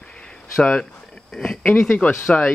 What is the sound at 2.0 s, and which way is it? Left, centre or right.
Speech, left.